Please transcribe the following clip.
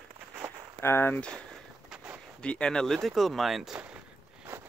And the analytical mind